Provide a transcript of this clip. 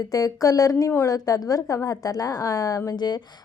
ते कलरनी ओळखतात बरं का भाताला, म्हणजे.